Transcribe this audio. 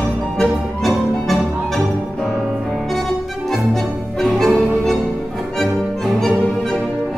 (no speech)